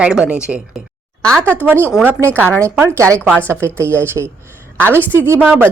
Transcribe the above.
બને છે. આ તત્વની ઉણપને કારણે પણ ક્યારેક વાળ સફેદ થઈ જાય છે. આવી સ્થિતિમાં.